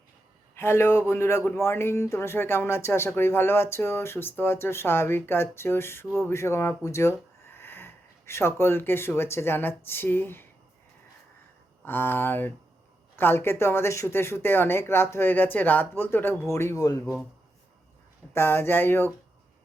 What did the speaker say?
Hello বন্ধুরা, good morning. তোমরা সবাই কেমন আছো? আশা করি ভালো আছো, সুস্থ আছো, স্বাভাবিক আছো। শুভ বিশ্বকর্মা পুজো, সকলকে শুভেচ্ছা জানাচ্ছি। আর কালকে তো আমাদের শুতে শুতে অনেক রাত হয়ে গেছে, রাত বলতে ওটা ভোরই বলবো। তা যাই হোক।